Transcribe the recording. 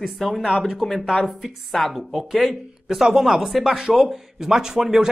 Descrição e na aba de comentário fixado, ok? Pessoal, vamos lá, você baixou, o smartphone meu já